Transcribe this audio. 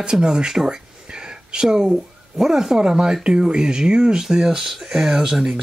That's another story. So what I thought I might do is use this as an